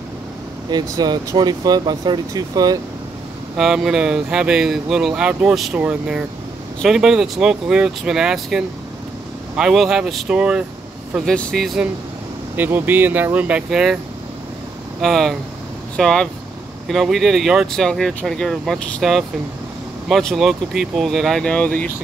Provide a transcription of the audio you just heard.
It's 20 foot by 32 foot. I'm going to have a little outdoor store in there. So anybody that's local here that's been asking, I will have a store for this season. It will be in that room back there. So I've, you know, we did a yard sale here trying to get a bunch of stuff, and a bunch of local people that I know that used to